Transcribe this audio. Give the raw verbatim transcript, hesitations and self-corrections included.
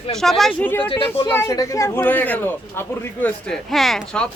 সবাই ভিডিওটি সেটা বললাম, সেটা কিন্তু ভুল হয়ে গেল আপুর রিকোয়েস্টে। হ্যাঁ। সব।